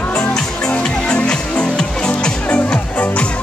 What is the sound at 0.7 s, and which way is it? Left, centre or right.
Music, left.